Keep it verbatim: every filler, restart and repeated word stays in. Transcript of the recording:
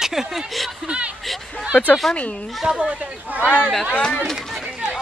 What's so funny? Nothing.